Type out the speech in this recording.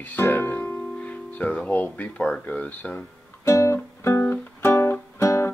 7. So the whole B part goes.